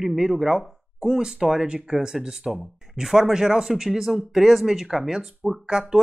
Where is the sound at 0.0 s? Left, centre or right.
Centre.